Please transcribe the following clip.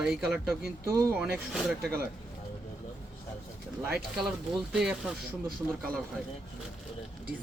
এই কালারটাও কিন্তু অনেক সুন্দর একটা colour. Light colour বলতে আপনার সুন্দর সুন্দর কালার হয়।